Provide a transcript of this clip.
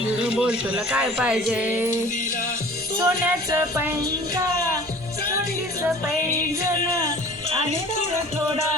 बोल, तुला काय पाहिजे? सोन्याचं पैंजा, चांदीचं पैंजण आणि तुला थोडा.